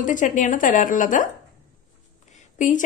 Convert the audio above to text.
ചട്നിയാണ് തരാറുള്ളത്. ഈ